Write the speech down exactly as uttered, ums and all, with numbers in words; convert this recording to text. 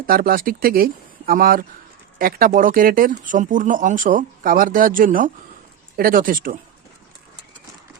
তার প্লাস্টিক থেকেই আমার একটা বড় ক্যারেটের সম্পূর্ণ অংশ কাভার দেওয়ার জন্য এটা যথেষ্ট।